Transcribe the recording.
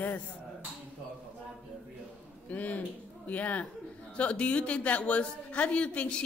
Yes. She talked about the real. Yeah. So do you think that was, how do you think she